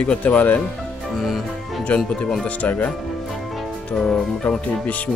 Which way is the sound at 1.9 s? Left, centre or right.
Left.